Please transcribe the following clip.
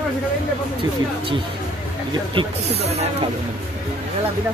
250. Ini fix ka·gimin.